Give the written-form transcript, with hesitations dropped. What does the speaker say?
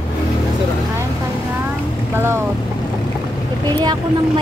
Kain tayo ng balot. Pipili ako ng